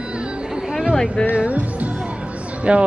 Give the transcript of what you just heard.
I kind of like this. Yo,